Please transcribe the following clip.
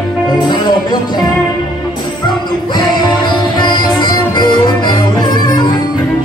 Ohio milk cow. From the west.